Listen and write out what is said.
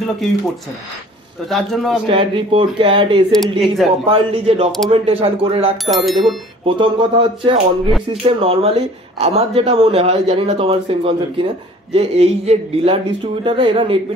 কেউই পড়ছে না, তো তার জন্য stat report, CAT, SLD properly যে ডকুমেন্টেশন করে রাখতে হবে। দেখুন, প্রথম কথা হচ্ছে on-grid system normally আমার যেটা মনে হয়, জানি না তোমার সেম কনসেপ্ট কিনা, যে এই যে ডিলার ডিস্ট্রিবিউটাররা এরা নেট।